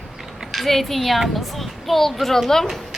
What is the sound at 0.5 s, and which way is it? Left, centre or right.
A child's voice, centre.